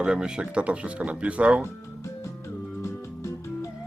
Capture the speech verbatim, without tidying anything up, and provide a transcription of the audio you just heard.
Zastanawiamy się, kto to wszystko napisał.